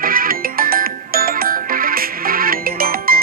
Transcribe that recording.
ಎಲ್ಲ ಮೇಘನ.